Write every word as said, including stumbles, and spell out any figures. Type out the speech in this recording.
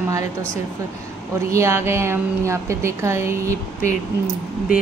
हमारे तो सिर्फ। और ये आ गए हैं हम यहाँ पे, देखा है ये पेड़।